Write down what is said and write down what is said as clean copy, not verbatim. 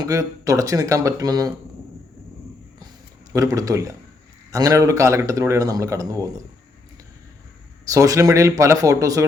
നമുക്ക് തുടച്ചു നിൽക്കാൻ പറ്റുമെന്ന് ഒരു പിടുത്തമില്ല. അങ്ങനെയുള്ളൊരു കാലഘട്ടത്തിലൂടെയാണ് നമ്മൾ കടന്നു പോകുന്നത്. സോഷ്യൽ മീഡിയയിൽ പല ഫോട്ടോസുകളും.